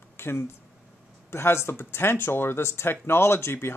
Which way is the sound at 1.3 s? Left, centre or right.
Left.